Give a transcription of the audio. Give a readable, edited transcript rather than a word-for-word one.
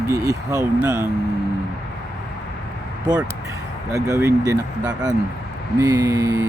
Nag-iihaw ng pork, gagawing dinakdakan ni.